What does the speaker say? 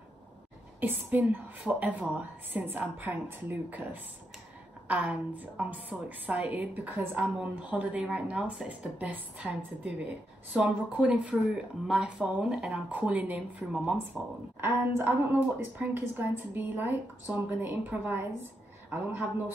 It's been forever since I pranked Lucas, and I'm so excited because I'm on holiday right now, so it's the best time to do it. So I'm recording through my phone and I'm calling him through my mum's phone. And I don't know what this prank is going to be like, so I'm gonna improvise. I don't have no